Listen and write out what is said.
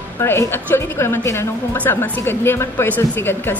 Actually, hindi ko naman tinanong kung kasama si God. Hindi naman person si God kasi.